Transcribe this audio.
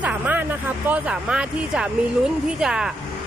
สามารถนะครับก็สามารถที่จะมีลุ้นที่จะ